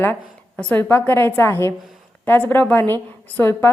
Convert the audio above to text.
स्वयंपाक करायचा आहे. त्याचप्रमाणे स्वयंपाक.